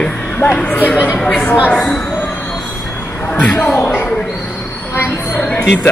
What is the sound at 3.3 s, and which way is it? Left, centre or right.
Speech, left.